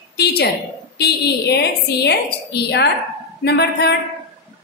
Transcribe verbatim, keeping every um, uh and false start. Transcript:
Teacher, T E A C H E R. Number third.